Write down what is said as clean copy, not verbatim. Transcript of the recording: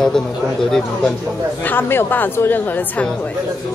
任何功德，你没办法。他没有办法做任何的忏悔。